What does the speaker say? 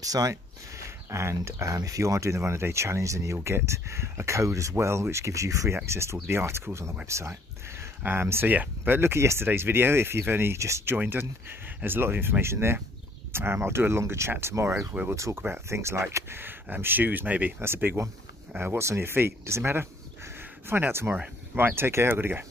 Website. And if you are doing the Run a Day Challenge, then you'll get a code as well, which gives you free access to all the articles on the website. So yeah, but look at yesterday's video if you've only just joined in. There's a lot of information there. I'll do a longer chat tomorrow where we'll talk about things like shoes, maybe. That's a big one. What's on your feet? Does it matter? Find out tomorrow. Right, take care. I've got to go.